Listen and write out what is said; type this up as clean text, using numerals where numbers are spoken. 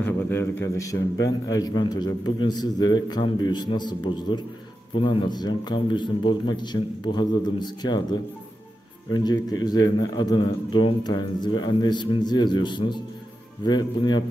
Merhaba değerli kardeşlerim, ben Ercüment Hoca. Bugün sizlere kan büyüsü nasıl bozulur bunu anlatacağım. Kan büyüsünü bozmak için bu hazırladığımız kağıdı öncelikle üzerine adını, doğum tarihinizi ve anne isminizi yazıyorsunuz. Ve bunu